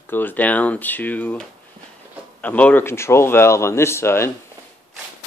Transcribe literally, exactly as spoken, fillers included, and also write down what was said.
Goes down to a motor control valve on this side.